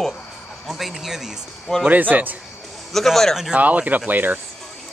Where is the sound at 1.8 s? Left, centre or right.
Right.